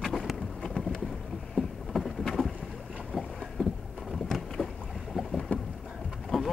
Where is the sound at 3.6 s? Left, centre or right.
Left.